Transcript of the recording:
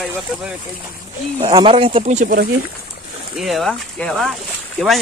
Amarran este punche por aquí. Y va, que va, que vaya.